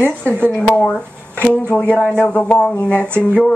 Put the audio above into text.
Distance anymore. Painful, yet I know the longing that's in your